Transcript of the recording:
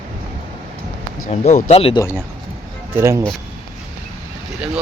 ઝંડો ઉતાર લીધો અહીંયા, તિરંગો. તિરંગો.